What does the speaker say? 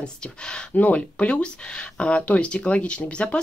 Sensitive 0+, то есть экологично безопасно.